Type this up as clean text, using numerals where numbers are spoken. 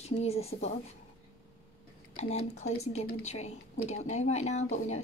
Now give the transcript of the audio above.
You can use this above. And then closing inventory, we don't know right now, but we know.